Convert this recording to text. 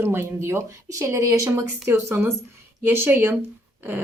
Diyor. Bir şeyleri yaşamak istiyorsanız yaşayın.